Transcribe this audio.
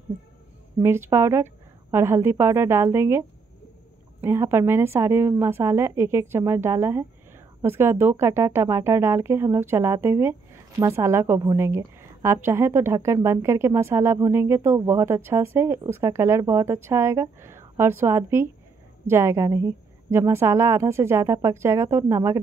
मिर्च पाउडर और हल्दी पाउडर डाल देंगे। यहाँ पर मैंने सारे मसाले एक एक चम्मच डाला है। उसके बाद 2 कटा टमाटर डाल के हम लोग चलाते हुए मसाला को भूनेंगे। आप चाहें तो ढक्कन बंद करके मसाला भूनेंगे तो बहुत अच्छा से उसका कलर बहुत अच्छा आएगा और स्वाद भी जाएगा नहीं। जब मसाला आधा से ज़्यादा पक जाएगा तो नमक।